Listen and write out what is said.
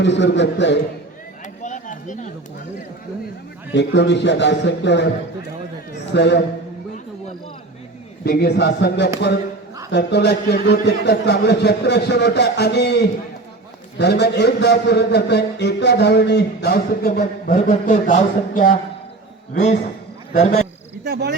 वर करतोय. 19 या धावसंख्येवर संयम बिगेस हा संघ परत करतोला चेंडू तितकं चांगलं क्षेत्ररक्षण होत आणि दरम्यान एक धाव पूर्ण करतोय. एका धावेने धावसंख्या भर पडतोय. धावसंख्या 20 दरम्यान.